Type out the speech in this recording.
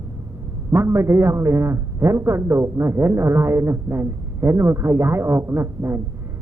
มันไม่เที่ยงเลยนะเห็นกระดูกนะเห็นอะไรนะนั่นเห็นมันขยายออกนะนั่น